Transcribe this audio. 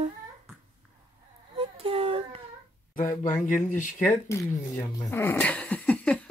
Ben gelince şikayet mi dinleyeceğim ben?